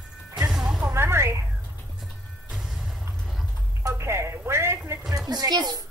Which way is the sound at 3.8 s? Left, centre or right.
Right.